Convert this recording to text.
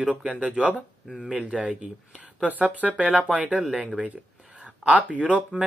Europe के अंदर job मिल जाएगी। तो सबसे पहला पॉइंट है लैंग्वेज। आप यूरोप में।